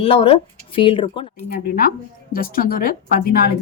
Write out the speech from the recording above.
ஒரு ஃபீல் இருக்கும். பார்த்தீங்க அப்படின்னா ஜஸ்ட் வந்து ஒரு 14.